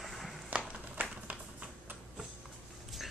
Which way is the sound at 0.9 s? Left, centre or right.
Right.